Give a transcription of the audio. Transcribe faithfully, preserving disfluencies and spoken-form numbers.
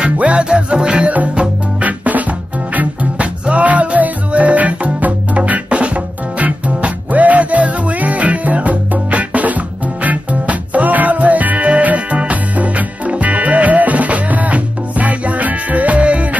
Where there's a will, there's always a way. Where there's a will, there's always a way. Way, yeah. Zion train.